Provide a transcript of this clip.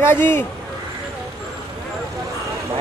जी।